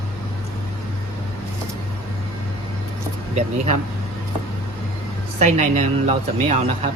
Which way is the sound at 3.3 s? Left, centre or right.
Centre.